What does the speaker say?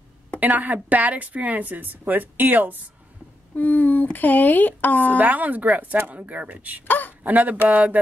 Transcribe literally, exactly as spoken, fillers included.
And I had bad experiences with eels. Okay. Uh, So that one's gross. That one's garbage. Oh. Another bug.